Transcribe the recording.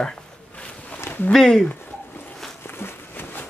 Babe.